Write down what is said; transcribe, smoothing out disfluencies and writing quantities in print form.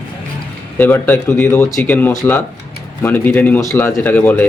এবারটা একটু দিয়ে দেবো চিকেন মশলা, মানে বিরিয়ানি মশলা যেটাকে বলে।